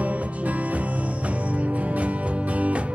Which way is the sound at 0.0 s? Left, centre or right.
Right.